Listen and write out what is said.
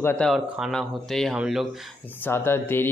था और खाना होते ही हम लोग ज़्यादा देरी।